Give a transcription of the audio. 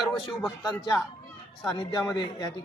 सर्व शिवभक्तांच्या सानिध्यामध्ये या ठिकाणी.